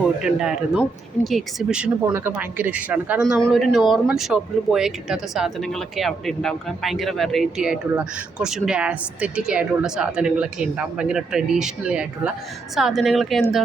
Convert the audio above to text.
പോയിട്ടുണ്ടായിരുന്നു. എനിക്ക് എക്സിബിഷന് പോകണതൊക്കെ ഭയങ്കര ഇഷ്ടമാണ്. കാരണം നമ്മളൊരു നോർമൽ ഷോപ്പിൽ പോയാൽ കിട്ടാത്ത സാധനങ്ങളൊക്കെ അവിടെ ഉണ്ടാവും. കാരണം ഭയങ്കര വെറൈറ്റി ആയിട്ടുള്ള കുറച്ചും കൂടി ആസ്തെറ്റിക്കായിട്ടുള്ള സാധനങ്ങളൊക്കെ ഉണ്ടാവും. ഭയങ്കര ട്രഡീഷണലായിട്ടുള്ള സാധനങ്ങളൊക്കെ. എന്താ.